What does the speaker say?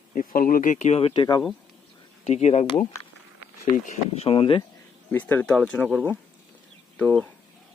এই ফলগুলোকে কিভাবে টেকাবো, টিকিয়ে রাখবো, সেই সম্বন্ধে বিস্তারিত আলোচনা করব। তো।